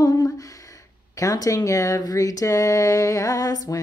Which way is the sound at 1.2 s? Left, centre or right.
Left.